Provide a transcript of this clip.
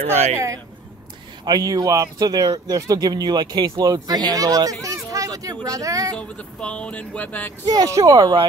Right. Are you so they're still giving you like caseloads to handle it? Are you able to FaceTime with your brother? Over the phone and WebEx. Yeah, sure, right.